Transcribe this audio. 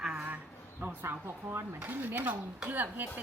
น้องสาวพ่อคอน บัดทีนี้แม่น้องเลือกเฮ็ดเป็น